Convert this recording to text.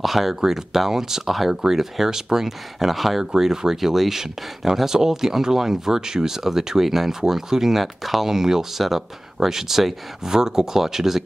A higher grade of balance, a higher grade of hairspring, and a higher grade of regulation. Now it has all of the underlying virtues of the 2894, including that column wheel setup, or I should say vertical clutch. It is a